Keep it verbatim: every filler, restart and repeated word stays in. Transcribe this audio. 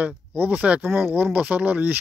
Облыс әкімі, орынбасарлары.